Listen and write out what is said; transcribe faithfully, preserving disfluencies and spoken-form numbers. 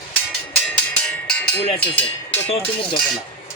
ফুল এসএসের, কোথাও চুমুক ধরবে না।